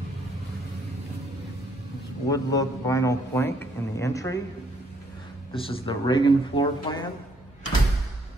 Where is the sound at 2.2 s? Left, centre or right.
Centre.